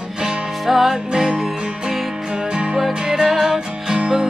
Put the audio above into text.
I thought maybe we could work it out, but